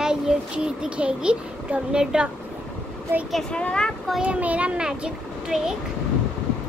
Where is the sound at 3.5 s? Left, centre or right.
Centre.